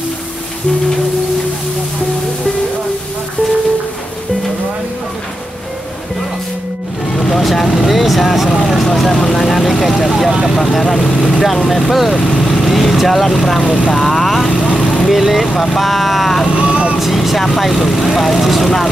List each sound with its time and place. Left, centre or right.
7.2 s speech: centre
11.1 s speech: centre
11.4 s speech: centre
14.6 s vehicle: left
15.0 s speech: centre
16.4 s vehicle: right
17.0 s speech: centre